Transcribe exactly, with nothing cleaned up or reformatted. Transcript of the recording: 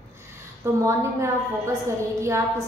तो मॉर्निंग में आप फोकस करिए कि आप किसी।